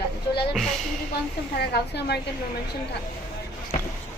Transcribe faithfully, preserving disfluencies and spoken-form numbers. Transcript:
চলে আসবেন fashion concept, Dhaka Gausia market, Noor mansion, Dhaka.